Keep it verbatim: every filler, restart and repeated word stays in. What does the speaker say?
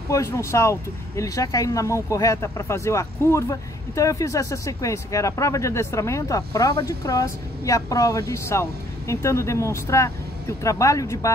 Depois de um salto, ele já caindo na mão correta para fazer a curva. Então eu fiz essa sequência, que era a prova de adestramento, a prova de cross e a prova de salto, tentando demonstrar que o trabalho de base